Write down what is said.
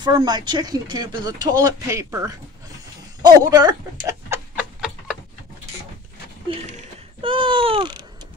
For my chicken coop is a toilet paper holder. Oh.